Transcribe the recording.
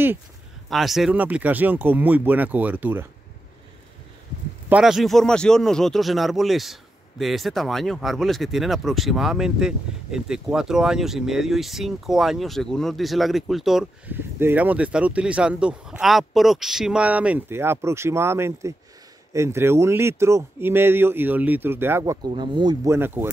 Y hacer una aplicación con muy buena cobertura. Para su información, nosotros en árboles de este tamaño, árboles que tienen aproximadamente entre 4 años y medio y 5 años, según nos dice el agricultor, deberíamos de estar utilizando aproximadamente entre 1,5 litros y 2 litros de agua con una muy buena cobertura.